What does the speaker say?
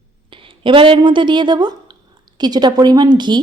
এবার এর মধ্যে দিয়ে দেবো কিছুটা পরিমাণ ঘি।